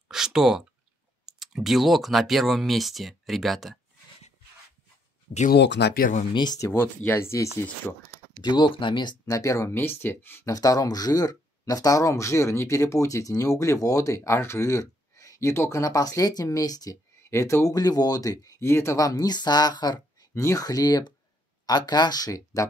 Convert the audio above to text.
Что белок на первом месте, ребята. Белок на первом месте, вот я здесь есть все. Белок на первом месте, на втором жир, не перепутайте, не углеводы, а жир. И только на последнем месте это углеводы. И это вам не сахар, не хлеб, а каши.